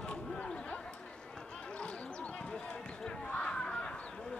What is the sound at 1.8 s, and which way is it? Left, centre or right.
Basketball bounce, centre.